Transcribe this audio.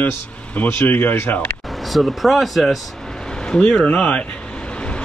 This, and we'll show you guys how. So the process, believe it or not,